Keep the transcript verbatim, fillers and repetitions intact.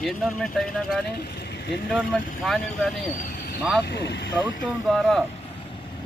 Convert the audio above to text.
Endowment అయినా కానీ, endowment కానివి కానీ మాకు ప్రభుత్వం ద్వారా.